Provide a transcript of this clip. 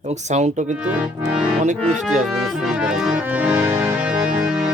এবং সাউন্ডটাও কিন্তু অনেক মিষ্টি আসবে, অনেক সুন্দর আসবে।